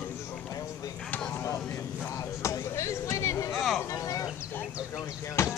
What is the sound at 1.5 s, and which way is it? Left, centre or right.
Vehicle, left.